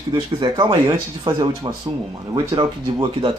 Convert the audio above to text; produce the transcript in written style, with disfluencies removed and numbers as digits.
Que Deus quiser. Calma aí, antes de fazer a última summon, mano, eu vou tirar o Kid Buu aqui da